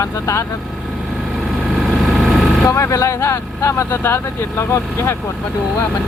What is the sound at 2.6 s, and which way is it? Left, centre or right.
Speech, left.